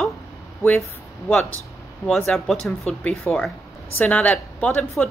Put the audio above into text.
with what was our bottom foot before. So now that bottom foot